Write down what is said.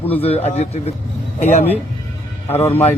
এই আমি আর ওর মাই।